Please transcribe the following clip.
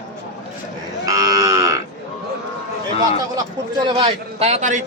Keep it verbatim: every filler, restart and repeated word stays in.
এই বাচ্চাগুলো খুব চলে ভাই, তাড়াতাড়ি।